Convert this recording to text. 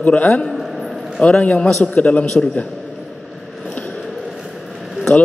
Al-Quran, orang yang masuk ke dalam surga. Kalau